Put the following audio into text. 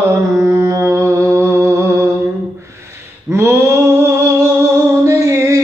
Mu.